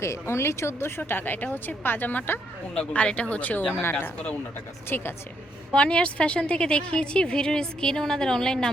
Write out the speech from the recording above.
Only 1400 টাকা। এটা হচ্ছে পাজামাটা আর এটা হচ্ছে ওড়নাটা। ঠিক আছে। 1 ইয়ার্স ফ্যাশন থেকে দেখিয়েছি। ভিডিওর স্ক্রিনে ওনাদের অনলাইন।